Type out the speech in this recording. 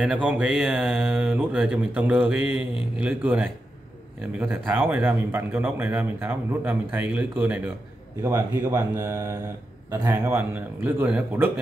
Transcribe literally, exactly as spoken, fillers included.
Đây nó có một cái nút này cho mình tông đơ cái, cái lưỡi cưa này. Thì mình có thể tháo này ra, mình vặn cái ốc này ra, mình tháo, mình rút ra, mình thay cái lưỡi cưa này được. Thì các bạn khi các bạn đặt hàng, các bạn lưỡi cưa này nó của Đức.